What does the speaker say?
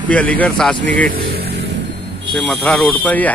अलीगढ़ सासनी gate से Mathura road पर ये।